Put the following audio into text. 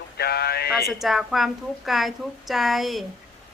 ใจ ปราศจากความทุกข์กายทุกข์ใจ